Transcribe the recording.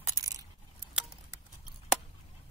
(no speech)